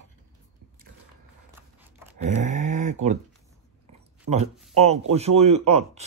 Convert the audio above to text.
これ、まあ、これ醤油、あ、